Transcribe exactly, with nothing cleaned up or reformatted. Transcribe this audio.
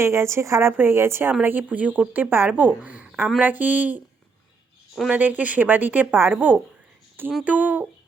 হয়ে গেছে, খারাপ হয়ে গেছে, আমরা কি পুজো করতে পারবো, আমরা কি ওনাদেরকে সেবা দিতে পারবো? কিন্তু।